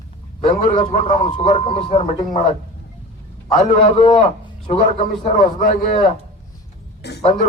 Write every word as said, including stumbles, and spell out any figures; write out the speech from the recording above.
ಬೆಂಗಳೂರಿಗೆ ಹಚ್ಕೊಟ್ರು ನಮ್ಮನ್ನ sugar commissioner meeting ಮಾಡಕ್. ಅಲ್ಲಿ ಹೋದು ಶುಗರ್ ಕಮಿಷನರ್ ಹೊಸದಾಗಿ ಬಂದಿರೋ.